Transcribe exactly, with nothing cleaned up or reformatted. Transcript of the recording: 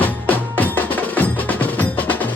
(no speech)